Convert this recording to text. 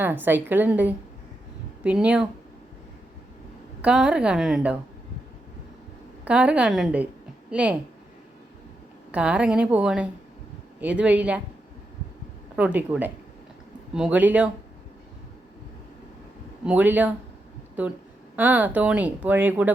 ആ, സൈക്കിളുണ്ട്. പിന്നെയോ? കാറ് കാണുന്നുണ്ടോ? കാറ് കാണുന്നുണ്ട് അല്ലേ? കാറെങ്ങനെ പോവാണ്? ഏത് വഴിയിലാണ്? റോട്ടിൽ കൂടെ. മുകളിലോ? മുകളിലോ? ആ, തോണി പുഴയിൽ കൂടെ.